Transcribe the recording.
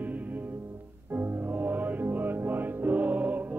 Now I set myself.